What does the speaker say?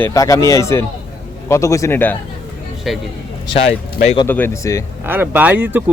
টাকা নিয়ে আইছেন, কত কইছেন এটা? 60। ভাই কত করে দিছে? আরে ভাই তো।